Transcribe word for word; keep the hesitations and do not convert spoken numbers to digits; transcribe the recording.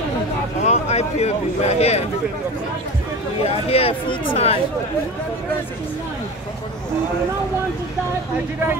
All I P O B, we are here. We are here full time. We do not want to die.